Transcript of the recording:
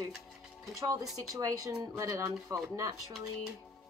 Control the situation, let it unfold naturally.